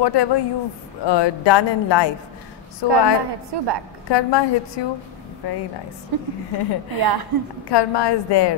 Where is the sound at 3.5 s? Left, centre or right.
Right.